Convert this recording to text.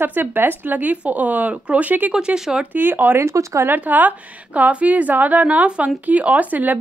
सबसे बेस्ट लगी। क्रोशे की कुछ ये शर्ट थी, ऑरेंज कुछ कलर था, काफ़ी ज़्यादा ना फंकी और।